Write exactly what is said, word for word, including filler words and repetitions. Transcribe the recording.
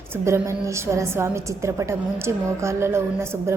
సుబ్రహ్మణ్యేశ్వర స్వామి చిత్రపటం ఉంచి మోకాళ్ళలో ఉన్న సుబ్రహ్మణ్య.